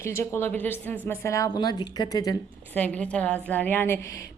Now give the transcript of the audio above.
Çekilecek olabilirsiniz. Mesela buna dikkat edin sevgili teraziler. Yani.